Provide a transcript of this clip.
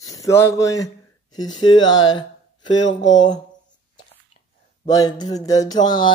Struggling to shoot a field goal, but the